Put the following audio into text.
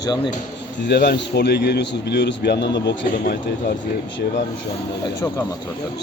Heyecanlıyım. Siz de efendim sporla ilgileniyorsunuz biliyoruz. Bir yandan da boks ya da Muay Thai tarzı bir şey var mı şu anda? Çok amatör tabii.